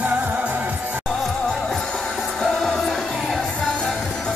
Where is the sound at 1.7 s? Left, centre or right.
Centre.